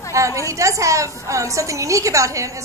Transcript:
And he does have something unique about him.